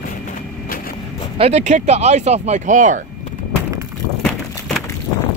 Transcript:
I had to kick the ice off my car.